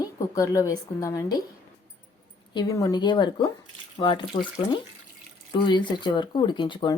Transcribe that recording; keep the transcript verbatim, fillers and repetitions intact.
కుక్కర్లో వేసుకుందామండి. ఇవి మునిగే వరకు వాటర్ పోసుకొని టూ విజిల్స్ వచ్చే వరకు ఉడికించుకోండి.